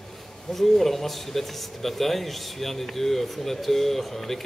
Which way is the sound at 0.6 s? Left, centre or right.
Centre.